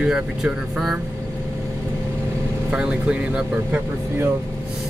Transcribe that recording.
Happy Children Farm. Finally cleaning up our pepper field.